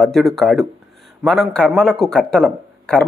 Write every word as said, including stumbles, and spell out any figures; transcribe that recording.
బాధ్యుడు కాడు. మనం కర్మలకు కర్తలం. కర్మ.